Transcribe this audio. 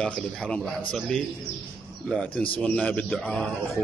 داخل الحرم راح أصلي. لا تنسونا بالدعاء.